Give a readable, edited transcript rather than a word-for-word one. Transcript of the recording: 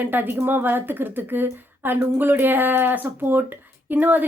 அதிகமாக வளர்த்துக்கிறதுக்கு அண்ட் உங்களுடைய சப்போர்ட் இந்த மாதிரி.